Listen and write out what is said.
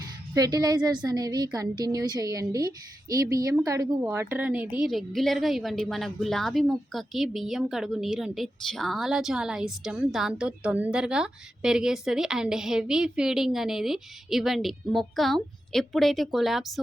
Fertilisers అనేవి continue చేయండి. ఈ బియ్యం కడుగు వాటర్ అనేది రెగ్యులర్గా ఇవ్వండి. మన గులాబీ మొక్కకి బియ్యం కడుగు నీరు అంటే చాలా చాలా ఇష్టం. దాంతో తొందరగా పెరిగేస్తుంది. And heavy feeding అనేది ఇవ్వండి. మొక్క ఎప్పుడైతే కొలాప్స్